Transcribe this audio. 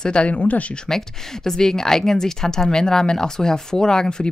Da den Unterschied schmeckt. Deswegen eignen sich Tantanmen-Ramen auch so hervorragend für die